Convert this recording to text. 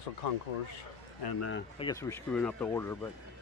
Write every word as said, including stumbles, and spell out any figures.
Concourse, and uh, I guess we're screwing up the order, but.